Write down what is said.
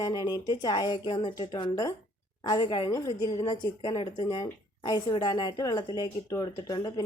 ഞാൻ എണീറ്റ് ചായയൊക്കെ ഒന്ന് ഇട്ടിട്ടുണ്ട്. അത് കഴിഞ്ഞ് ഫ്രിഡ്ജിലിരുന്ന ചിക്കൻ എടുത്ത് ഞാൻ ഐസ് വിടാനായിട്ട് വെള്ളത്തിലേക്ക് ഇട്ട് കൊടുത്തിട്ടുണ്ട്. പിന്നെ.